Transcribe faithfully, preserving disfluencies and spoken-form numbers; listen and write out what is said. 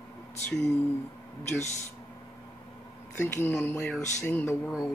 to just thinking one way or seeing the world.